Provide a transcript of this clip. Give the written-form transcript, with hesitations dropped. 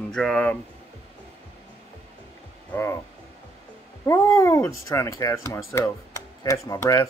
Job. Oh, just trying to catch myself, catch my breath.